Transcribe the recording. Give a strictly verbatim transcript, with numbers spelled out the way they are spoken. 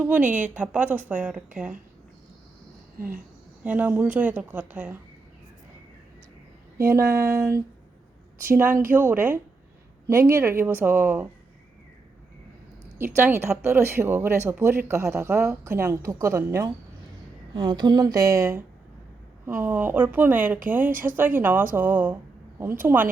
수분이 다 빠졌어요. 이렇게. 예, 얘는 물 줘야 될 것 같아요. 얘는 지난 겨울에 냉해를 입어서 잎장이 다 떨어지고 그래서 버릴까 하다가 그냥 뒀거든요. 어, 뒀는데 어, 올 봄에 이렇게 새싹이 나와서 엄청 많이.